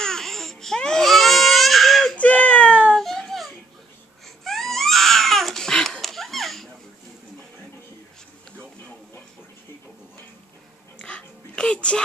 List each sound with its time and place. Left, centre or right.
0.0 s baby cry: centre
2.1 s baby cry: centre
3.0 s baby cry: centre
11.0 s a sound: centre